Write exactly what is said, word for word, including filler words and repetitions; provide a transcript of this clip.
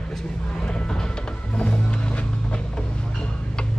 Yes, ma'am.